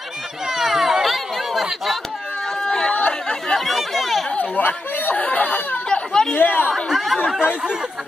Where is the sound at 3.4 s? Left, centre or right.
Centre.